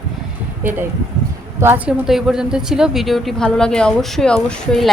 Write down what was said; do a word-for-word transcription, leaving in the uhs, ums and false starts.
এটাই। তো আজকের মতো এই পর্যন্ত ছিল। ভিডিওটি ভালো লাগলে অবশ্যই অবশ্যই।